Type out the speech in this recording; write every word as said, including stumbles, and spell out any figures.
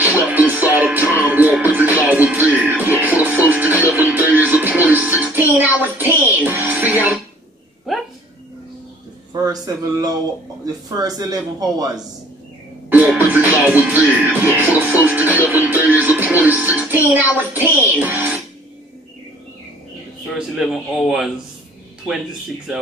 Trapped inside a time warp every now and then. For the first eleven days of twenty sixteen, I was ten. See, I'm What? The first seven low, the first eleven hours. Warp every now and then. For the first eleven days of twenty sixteen, I was ten. The first eleven hours, twenty-six.